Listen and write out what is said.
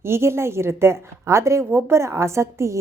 ಹೀಗೆಲ್ಲ ಇರುತ್ತೆ. ಆದರೆ ಒಬ್ಬರ ಆಸಕ್ತಿ.